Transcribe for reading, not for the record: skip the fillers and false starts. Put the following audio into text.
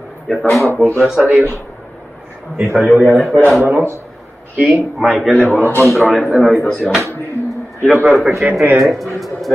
Ya estamos a punto de salir. Está Juliana esperándonos y Michael dejó los controles en la habitación. Y lo peor fue que Ede